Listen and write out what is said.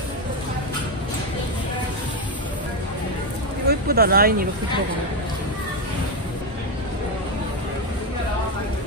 이거 이쁘다. 라인 이렇게 들어가는 거.